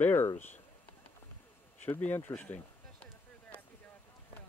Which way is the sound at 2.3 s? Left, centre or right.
Left.